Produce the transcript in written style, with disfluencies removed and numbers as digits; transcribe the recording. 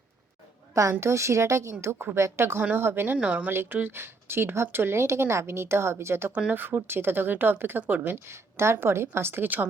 পান্তুয়া শিরাটা কিন্তু খুব একটা ঘন হবে না, নর্মাল একটু চিটভাব চললে এটাকে নামিয়ে নিতে হবে। যতক্ষণ না ফুটছে ততক্ষণ একটু অপেক্ষা করবেন। তারপরে 5 থেকে 6।